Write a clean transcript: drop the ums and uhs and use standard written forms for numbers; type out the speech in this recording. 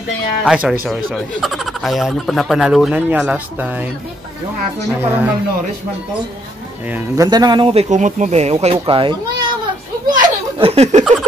Ay, sorry, sorry, sorry. Ayan, yung napanalunan niya last time. Yung aso niya parang malnourished man to. Ayan. Ang ganda ng ano mo, be. Kumot mo, be. Ukay-ukay. Huwag mayaman. Huwag mo alam.